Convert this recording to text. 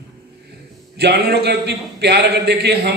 जानवरों के प्रति प्यार अगर देखें हम।